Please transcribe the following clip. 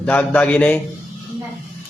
दाग दागिने? नाही.